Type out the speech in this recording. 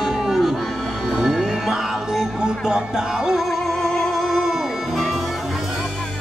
Um maluco total.